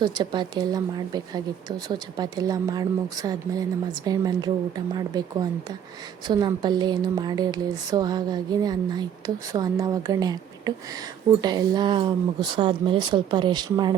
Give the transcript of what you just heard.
So chapati ಎಲ್ಲ ಮಾಡಬೇಕಾಗಿತ್ತು. So chapati ಎಲ್ಲ ಮಾಡಿ ಮುಗಿಸಾದ್ಮೇಲೆ ನಮ್ಮ ಹಸ್ಬೆಂಡ್ ಬಂದರು ಊಟ ಮಾಡಬೇಕು ಅಂತ. ಸೊ ನಮ್ಮ ಪಲ್ಯ ಏನೂ ಮಾಡಿರಲಿಲ್ಲ. ಸೊ ಹಾಗಾಗಿ ಅನ್ನ ಇತ್ತು. ಸೊ ಅನ್ನ ಒಗ್ಗರಣೆ ಹಾಕ್ಬಿಟ್ಟು ಊಟ ಎಲ್ಲ ಮುಗಿಸಾದ್ಮೇಲೆ ಸ್ವಲ್ಪ ರೆಸ್ಟ್.